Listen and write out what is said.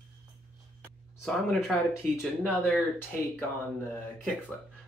So I'm going to try to teach another take on the kickflip.